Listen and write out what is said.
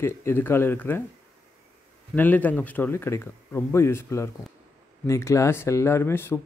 எதுக்கால இருக்கிற நெல்லை தங்கம் ஸ்டோர்லேயும் கிடைக்கும். ரொம்ப யூஸ்ஃபுல்லாக இருக்கும். இன்னைக்கு கிளாஸ் எல்லாருமே.